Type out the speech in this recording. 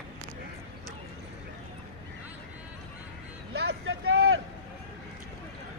Last चक्कर।